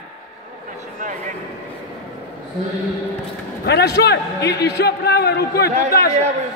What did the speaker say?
Хорошо, и еще правой рукой туда же.